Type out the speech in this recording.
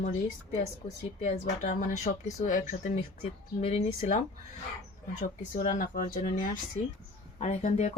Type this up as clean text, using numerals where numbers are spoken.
মরিচ, পেঁয়াজ কুচি, পেঁয়াজ বাটা, মানে সব কিছু একসাথে মিক্সি মেরে নিয়েছিলাম। এখন সব কিছু রান্না করার জন্য নিয়ে আসছি। আর এখান দিয়ে।